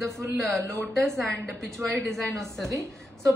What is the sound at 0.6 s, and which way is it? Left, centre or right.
Speech, right.